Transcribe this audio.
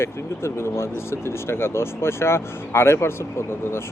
এক রিঙ্গিতের বিনিময়ে দিচ্ছে 30 টাকা 10 পয়সা, 2.5% পর্যন্ত।